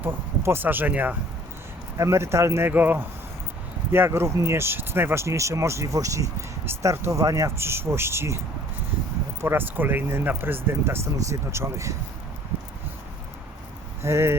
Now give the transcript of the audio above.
uposażenia emerytalnego, jak również, co najważniejsze, możliwości startowania w przyszłości po raz kolejny na prezydenta Stanów Zjednoczonych.